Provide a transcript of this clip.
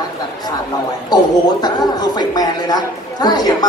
แบบขาดลอย โอ้โห แต่คุณ perfect man เลยนะ คุณเขียนมา